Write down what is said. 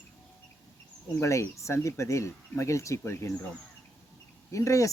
உங்களை சந்திப்பதில் மகிழ்ச்சி கொள்கின்றோம். இன்றைய